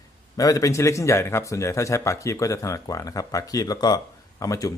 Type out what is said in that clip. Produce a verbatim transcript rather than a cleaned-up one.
ไม่ว่าจะเป็นชิ้นเล็กชิ้นใหญ่นะครับ ส่วนใหญ่ถ้าใช้ปากคีบก็จะถนัดกว่านะครับ ปากคีบแล้วก็เอามาจุ่ม